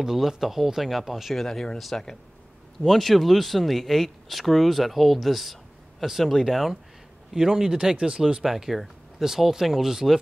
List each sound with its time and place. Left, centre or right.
0.0 s speech: centre
1.3 s speech: centre
2.8 s speech: centre
7.3 s speech: centre
8.5 s speech: centre